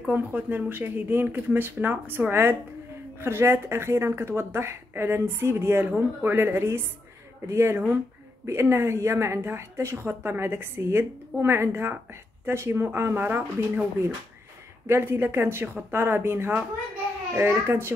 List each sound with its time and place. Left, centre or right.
0.1 s speech: right